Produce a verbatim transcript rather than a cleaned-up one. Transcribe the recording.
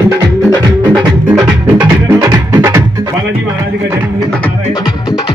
इधर हम बालाजी महाराज का जन्मदिन मना रहे थे।